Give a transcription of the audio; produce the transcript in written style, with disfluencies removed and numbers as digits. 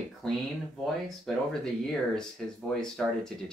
Clean voice, but over the years, his voice started to